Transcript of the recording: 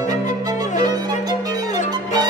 (no speech)